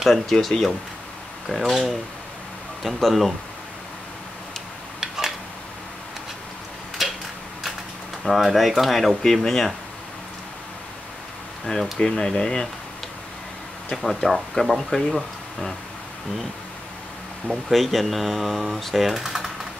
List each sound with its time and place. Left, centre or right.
0.0 s speech: centre
3.0 s speech: centre
7.0 s tick-tock: centre
8.2 s speech: centre
11.6 s speech: centre
12.0 s speech: centre
14.0 s speech: centre
17.6 s speech: centre